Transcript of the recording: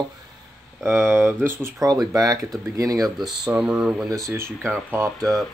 This was probably back at the beginning of the summer when this issue kind of popped up.